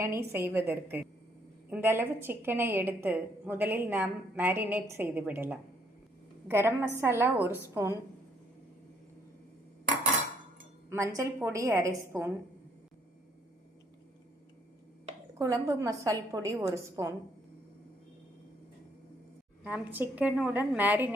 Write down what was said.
பிரியாணி செய்வதற்கு இந்த அளவு சிக்கனை எடுத்து முதலில் நாம் மேரினேட் செய்து விடலாம். கரம் மசாலா 1 ஸ்பூன், மஞ்சள் பொடி அரை ஸ்பூன், குழம்பு மசால் பொடி 1 ஸ்பூன். நாம் சிக்கனுடன் மேரினேட்.